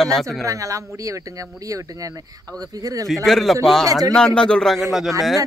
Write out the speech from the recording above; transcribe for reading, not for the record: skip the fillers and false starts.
சொல்றாங்களா முடிய வெட்டுங்க முடிய வெட்டுங்கன்னு. அவங்க ஃபிகர் இல்லப்பா, அண்ணான்னு தான் சொல்றாங்கன்னு நான் சொன்னேன்.